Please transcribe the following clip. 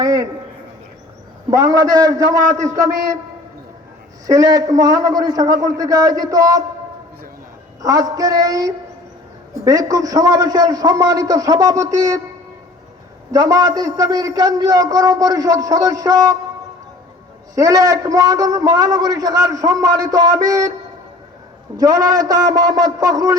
বাংলাদেশ জামায়াতে ইসলামী সিলেট মহানগরী শাখা কর্তৃক আয়োজিত আজকের এই বিক্ষোভ সমাবেশের সম্মানিত সভাপতি, জামাত ইসলামীর কেন্দ্রীয় কর্মপরিষদ সদস্য, সিলেট মহানগরী শাখার সম্মানিত আমির জননেতা মোহাম্মদ ফখরুল।